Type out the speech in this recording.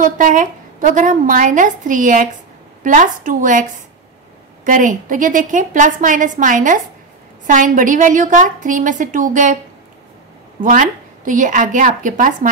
होता है। तो अगर हम -3x plus 2x करें तो ये देखें plus minus minus, sign बड़ी वैल्यू का, 3 में से 2 गए 1, तो ये आ गया आपके पास।